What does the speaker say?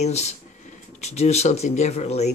To do something differently.